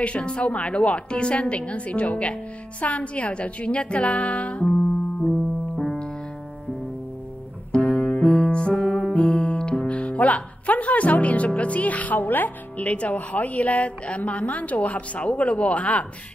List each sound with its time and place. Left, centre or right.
0.0 s a woman's voice: left
5.2 s keyboard: centre
7.7 s music: left
9.1 s speech: left